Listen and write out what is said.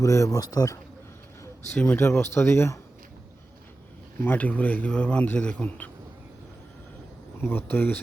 পুরে বস্তার সিমেন্টের বস্তা দিয়ে মাটি পুরে কীভাবে বাঁধছে দেখুন, গর্ত হয়ে গেছে।